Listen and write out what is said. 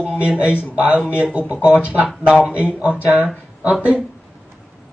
មានអីសម្បើមមានឧបករណ៍ឆ្លាក់ដំអីអស្ចារ្យអត់ទេ។